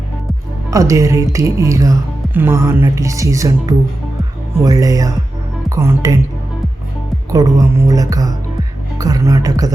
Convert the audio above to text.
ಅದೇ ರೀತಿ ಈಗ ಮಹಾನಟಿ ಸೀಸನ್ 2 ಒಳ್ಳೆಯ ಕಾಂಟೆಂಟ್ ಕೊಡುವ ಮೂಲಕ ಕರ್ನಾಟಕದ.